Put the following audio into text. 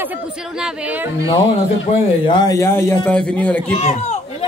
Se pusieron a ver. No, no se puede, ya está definido el equipo.